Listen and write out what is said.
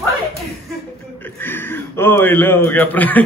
ओ भाई ले हो गया।